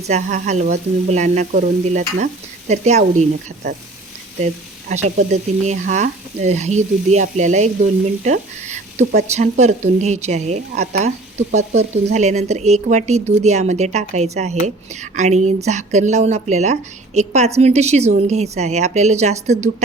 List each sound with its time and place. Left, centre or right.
0.1 s frying: right
4.9 s frying: right